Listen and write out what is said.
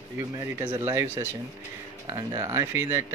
You made it as a live session, and I feel that.